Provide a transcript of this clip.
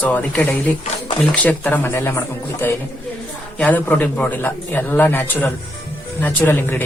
So ಅದಕ್ಕೆ daily milk shake ಥರ ಮನೆಯಲ್ಲೇ ಮಾಡ್ಕೊಂಡು ಕುಡಿತಾ ಇದೀನಿ. ಯಾವುದೇ ಪ್ರೋಟೀನ್ ಪೌಡರ್ ಇಲ್ಲ, ಎಲ್ಲ natural natural ingredient.